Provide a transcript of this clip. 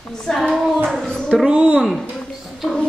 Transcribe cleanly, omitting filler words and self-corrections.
Струн.